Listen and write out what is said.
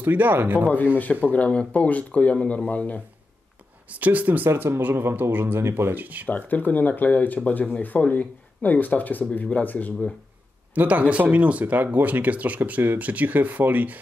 Idealnie. Pobawimy się, pogramy, poużytkujemy normalnie. Z czystym sercem możemy Wam to urządzenie polecić. Tak, tylko nie naklejajcie badziewnej folii, no i ustawcie sobie wibrację, żeby... No tak, no są minusy, tak? Głośnik jest troszkę przycichy w folii.